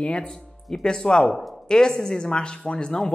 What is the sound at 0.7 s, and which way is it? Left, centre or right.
Speech, centre.